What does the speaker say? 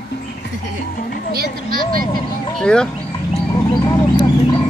Mira, tu hermana parece monkey. Mira.